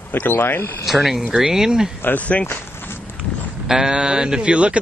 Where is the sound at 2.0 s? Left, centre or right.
Left.